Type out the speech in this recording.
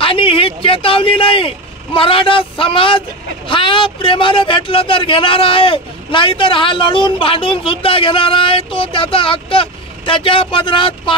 आणि ही चेतावणी नाही, मराठा समाज हा प्रेमाने भेटलं तर घेणार आहे, नाहीतर हा लढून भांडून सुद्धा घेणार आहे. तो त्याचा हक्क त्याच्या पदरात.